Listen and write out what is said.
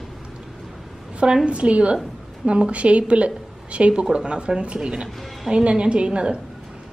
Front sleeve നമുക്ക് shape കൊടുക്കണം front സ്ലീവിന്. അതിനാണ് ഞാൻ ചെയ്യുന്നത്.